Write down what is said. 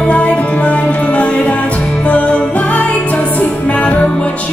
Light, light, light at the light. Doesn't matter what you.